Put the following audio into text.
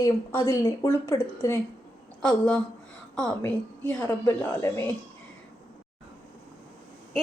അതിൽ നീ ഉൾപ്പെടുത്തണേ അല്ലാ. ആമീൻ യാ റബ്ബൽ ആലമീൻ.